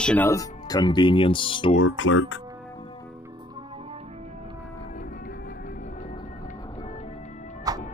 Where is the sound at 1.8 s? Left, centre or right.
Left.